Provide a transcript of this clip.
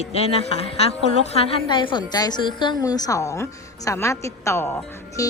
ด้วยนะคะ ถ้าคุณลูกค้าท่านใดสนใจซื้อเครื่องมือสอง สามารถติดต่อที่